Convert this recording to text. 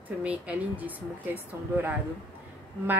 Também é lindíssimo, que é esse tom dourado.